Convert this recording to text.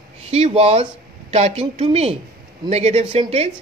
He was talking to me. Negative sentence.